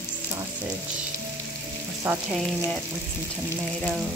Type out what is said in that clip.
Sausage. We're sauteing it with some tomatoes.